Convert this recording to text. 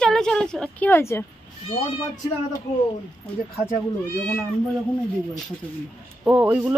চলো চলো চলো, কি হয়েছে? রড পাচ্ছিলাম এতক্ষণ, ওই যে খাঁচাগুলো যখন আনবো যখন এই দেখবো খাঁচাগুলো। ও ওইগুলো।